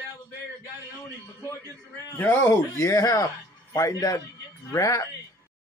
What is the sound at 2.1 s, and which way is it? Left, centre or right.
Speech, left.